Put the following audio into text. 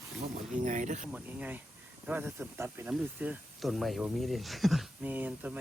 บ่หมดง่ายๆเด้อหมดง่ายๆแต่ว่าจะเสริมตัดไปน้ำดูซื้อ ต้นไม้บ่มีเด้ เมนต้นไม้